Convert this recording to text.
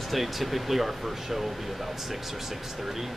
Say typically our first show will be about 6 or 6:30.